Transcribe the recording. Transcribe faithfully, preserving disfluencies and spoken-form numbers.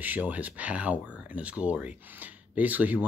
Show his power and his glory. Basically, he